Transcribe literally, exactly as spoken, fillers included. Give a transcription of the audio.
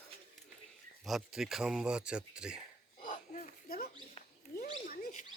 ভাতৃখাম্বা যাত্রী।